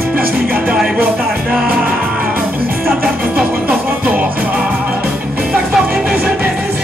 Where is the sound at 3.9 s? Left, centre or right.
Right.